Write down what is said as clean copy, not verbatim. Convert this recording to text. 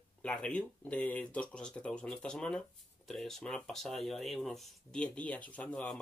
La review de dos cosas que he estado usando esta semana. Semana pasada llevaré unos 10 días usando.